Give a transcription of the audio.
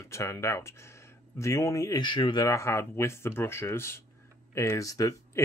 Turned out. The only issue that I had with the brushes is that